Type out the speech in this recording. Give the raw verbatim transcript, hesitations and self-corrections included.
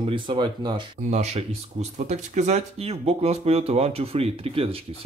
Рисовать наш, наше искусство, так сказать. И в бок у нас пойдет one, two, three, три клеточки.